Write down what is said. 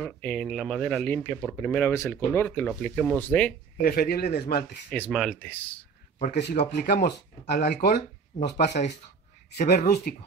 En la madera limpia por primera vez el color, que lo apliquemos de... Preferible en esmaltes. Esmaltes. Porque si lo aplicamos al alcohol, nos pasa esto. Se ve rústico.